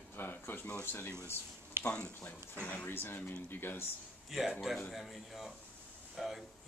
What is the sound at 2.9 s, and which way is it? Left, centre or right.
Speech, left.